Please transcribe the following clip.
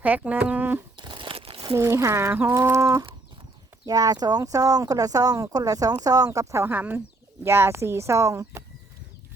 แพ็คหนึ่ง มีหาห่อ ยาสองซอง คนละซอง คนละสองซองกับเถาหำยาสี่ซอง